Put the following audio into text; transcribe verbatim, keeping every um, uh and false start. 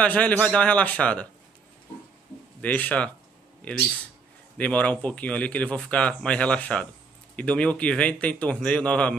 Já já ele vai dar uma relaxada. Deixa eles demorar um pouquinho ali que eles vão ficar mais relaxados. E domingo que vem tem torneio novamente.